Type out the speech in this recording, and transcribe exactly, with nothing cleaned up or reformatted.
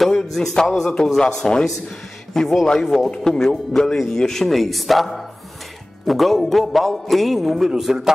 Então eu desinstalo as atualizações e vou lá e volto pro meu galeria chinês, tá? O global em números ele tá